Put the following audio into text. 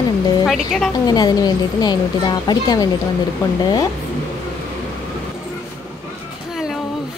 ഉണ്ട്. അങ്ങനെ അതിന് വേണ്ടിയിട്ട് നൈനൂട്ടി ഇതാ പഠിക്കാൻ വേണ്ടിയിട്ട് വന്നിരിപ്പുണ്ട്. ഹലോ.